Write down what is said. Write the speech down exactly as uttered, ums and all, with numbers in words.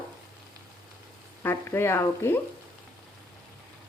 అరటికాయ ఆవకి.